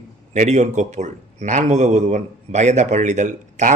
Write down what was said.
நெடியோன் கொப்புள் நான்முக ஒருவன் பயந்த பள்ளிதல்.